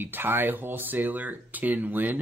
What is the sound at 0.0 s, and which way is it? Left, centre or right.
Speech, right.